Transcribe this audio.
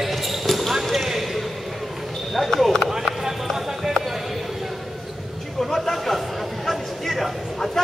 Nacho. Chicos, no atacan, capitán ni siquiera. Atacan.